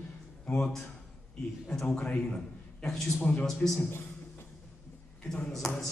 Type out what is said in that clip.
Вот. И это Украина. Я хочу исполнить для вас песню, которая называется.